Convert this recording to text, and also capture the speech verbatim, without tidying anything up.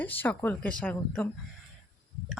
সকলকে স্বাগতম।